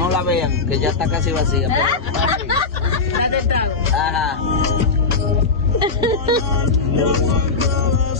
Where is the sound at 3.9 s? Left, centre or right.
Centre.